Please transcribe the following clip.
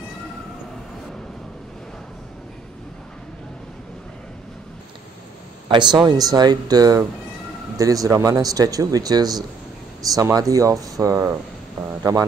I saw inside there is Ramana statue, which is Samadhi of Ramana.